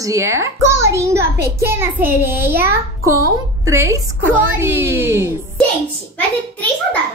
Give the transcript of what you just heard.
Hoje é Colorindo a Pequena Sereia com três cores. Gente, vai ter três rodadas.